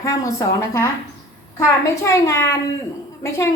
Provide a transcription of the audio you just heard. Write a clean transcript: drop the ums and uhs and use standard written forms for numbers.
ผ้ามือสองนะคะ ค่ะไม่ใช่งานไม่ใช่